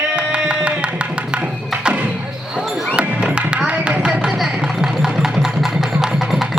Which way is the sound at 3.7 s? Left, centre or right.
Centre.